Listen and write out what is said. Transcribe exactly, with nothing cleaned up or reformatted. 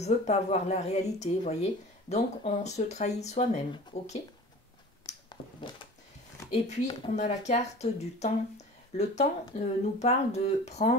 Veux pas voir la réalité, voyez. Donc, on se trahit soi-même, ok? Bon. Et puis, on a la carte du temps. Le temps euh, nous parle de prendre